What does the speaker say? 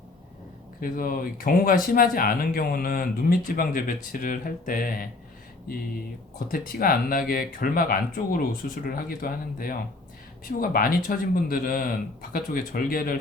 그래서 경우가 심하지 않은 경우는 눈밑 지방 재배치를 할 때 이 겉에 티가 안 나게 결막 안쪽으로 수술을 하기도 하는데요. 피부가 많이 처진 분들은 바깥쪽에 절개를